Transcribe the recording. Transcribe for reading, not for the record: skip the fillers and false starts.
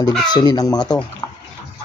Lilitsunin ang mga to.